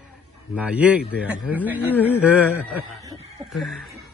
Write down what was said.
Nayek de.